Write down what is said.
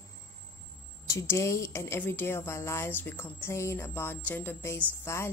Today and every day of our lives, we complain about gender-based violence.